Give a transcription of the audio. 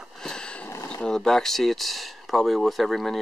So the back seats, probably with every Mini